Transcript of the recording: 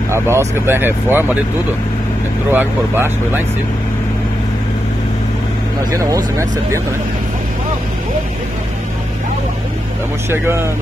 A balsa que tá em reforma ali tudo. Entrou água por baixo, foi lá em cima. Imagina 11,70 metros, né? Estamos chegando.